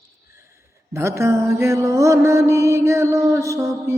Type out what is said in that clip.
দাদা গেল, নানি গেল, সবই।